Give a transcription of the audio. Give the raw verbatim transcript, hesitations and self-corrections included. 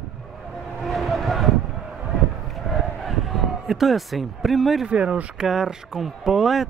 Então é assim, primeiro vieram os carros completamente